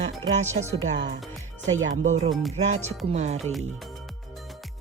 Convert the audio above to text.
ราชสุดา สยามบรมราชกุมารี